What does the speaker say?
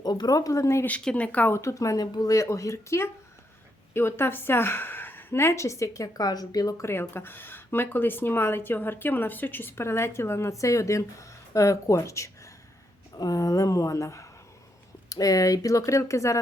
Оброблений від шкідника. Отут в мене були огірки, і ота вся нечисть, як я кажу, білокрилка. Ми коли знімали ті огірки, вона все щось перелетіла на цей один корч лимона. Білокрилки зараз.